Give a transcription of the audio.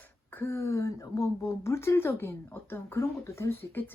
물질적인 어떤 그런 것도 될 수 있겠지만.